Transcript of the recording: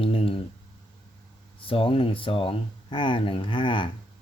1 2 1 2 5 1 5